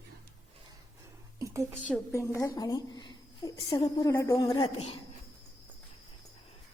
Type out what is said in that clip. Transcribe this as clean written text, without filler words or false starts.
इथे एक शिवपिंड आहे आणि सगळं पूर्ण डोंगरात आहे.